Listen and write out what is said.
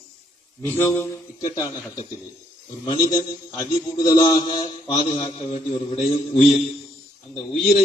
மிகவும் இக்கட்டான கட்டத்திலே ஒரு மனிதன் அதிகூடுதலாக பாதுகாக்க வேண்டிய ஒரு விடயம் உயிர். அந்த உயிரை.